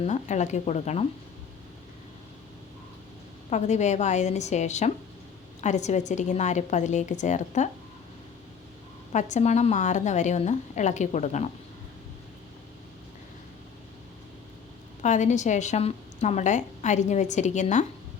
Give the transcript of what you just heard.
ഒന്ന് ഇളക്കി കൊടുക്കണം. പകുതി വേവായതിന് ശേഷം അരച്ച് വെച്ചിരിക്കുന്ന അരപ്പ് അതിലേക്ക് ചേർത്ത് പച്ചമണം മാറുന്ന വരെ ഒന്ന് ഇളക്കി കൊടുക്കണം. അപ്പോൾ അതിന് ശേഷം നമ്മുടെ അരിഞ്ഞു വെച്ചിരിക്കുന്ന